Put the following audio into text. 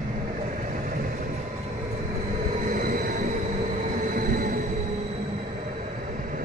(no speech)